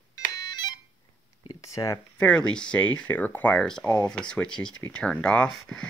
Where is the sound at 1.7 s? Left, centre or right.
Left.